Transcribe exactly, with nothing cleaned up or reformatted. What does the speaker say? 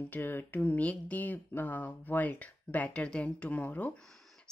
uh, to make the uh, world better than tomorrow.